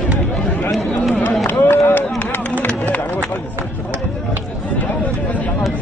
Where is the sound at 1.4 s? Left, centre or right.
Left.